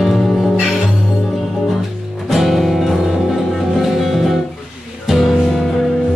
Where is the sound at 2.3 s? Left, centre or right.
Centre.